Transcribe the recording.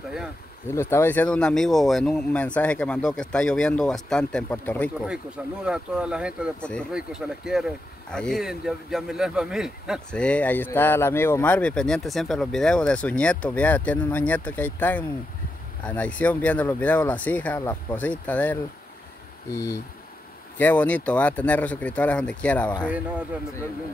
Allá. Sí, lo estaba diciendo un amigo en un mensaje que mandó que está lloviendo bastante en Puerto Rico. Saludos a toda la gente de Puerto Rico, se les quiere. Ahí. Aquí en Yamileth Familia. Sí, ahí está el amigo Marvi, pendiente siempre de los videos de sus nietos. Vea, tiene unos nietos que ahí están en acción viendo los videos, las hijas, las cositas de él. Y qué bonito va a tener suscriptores donde quiera, va. Sí, no, eso es lo